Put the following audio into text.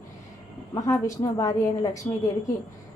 మహావిష్ణువు భార్య అయిన లక్ష్మీదేవికి.